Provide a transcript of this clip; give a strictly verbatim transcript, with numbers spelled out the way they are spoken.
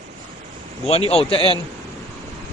Go on the outer end.